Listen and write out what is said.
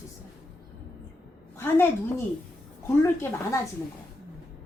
있어요. 관의 눈이 고를 게 많아지는 거야.